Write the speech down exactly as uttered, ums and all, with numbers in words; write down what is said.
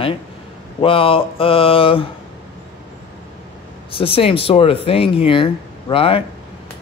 Right? Well, uh, it's the same sort of thing here, right?